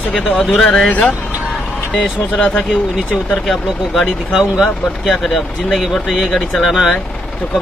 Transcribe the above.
सके तो अधूरा रहेगा। मैं सोच रहा था कि नीचे उतर के आप लोग को गाड़ी दिखाऊंगा, बट क्या करें, अब ज़िंदगी भर तो ये गाड़ी चलाना है तो।